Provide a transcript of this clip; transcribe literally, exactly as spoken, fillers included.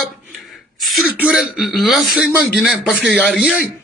Structurer l'enseignement guinéen parce qu'il n'y a rien.